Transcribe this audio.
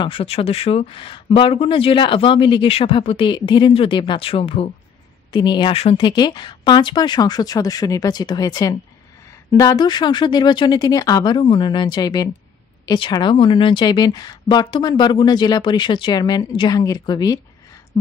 সংসদ সদস্য বরগুনা জেলা আওয়ামী লীগের সভাপতি ধীরেন্দ্র দেবনাথ শম্ভু। তিনি এ আসন থেকে পাঁচবার সংসদ সদস্য নির্বাচিত হয়েছেন। দ্বাদশ সংসদ নির্বাচনে তিনি আবারও মনোনয়ন চাইবেন। এছাড়াও মনোনয়ন চাইবেন বর্তমান বরগুনা জেলা পরিষদ চেয়ারম্যান জাহাঙ্গীর কবির।